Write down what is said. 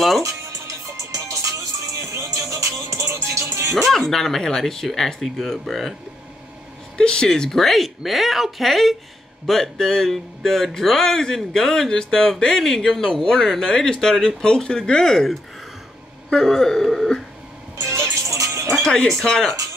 Hello? I'm not in my head like this shit actually good, bruh. This shit is great, man. Okay. But the drugs and guns and stuff, they didn't even give them no warning or nothing. They just started just posting the guns. That's how you get caught up.